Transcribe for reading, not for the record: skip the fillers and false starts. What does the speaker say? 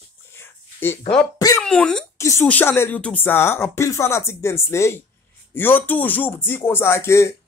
E gen anpil moun ki sou chanèl YouTube sa a, anpil fanatik Densley, yo toujou di konsa ke.